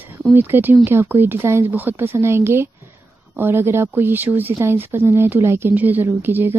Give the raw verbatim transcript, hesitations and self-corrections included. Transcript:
उम्मीद करती हूँ कि आपको ये डिज़ाइंस बहुत पसंद आएंगे और अगर आपको ये शूज़ डिज़ाइंस पसंद आए तो like and share ज़रूर कीजिएगा।